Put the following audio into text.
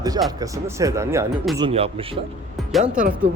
Sadece arkasını sedan, yani uzun yapmışlar. Yan tarafta.